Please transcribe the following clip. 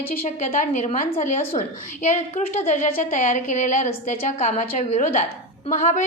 शक्यता निर्माण झाली असून या निकृष्ट दर्जाच्या तयार केलेल्या रस्त्याच्या कामाच्या विरोधात.